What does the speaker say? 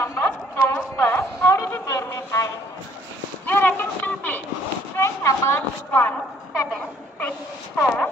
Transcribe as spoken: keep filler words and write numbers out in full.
Number दो पर थोड़ी ही देर में आएगी। Your attention please. Train number one seven six four.